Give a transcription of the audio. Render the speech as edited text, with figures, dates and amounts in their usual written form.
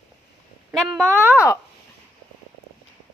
แลมโบ้